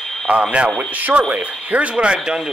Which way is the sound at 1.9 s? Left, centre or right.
Right.